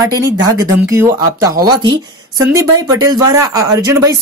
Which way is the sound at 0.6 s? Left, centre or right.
Right.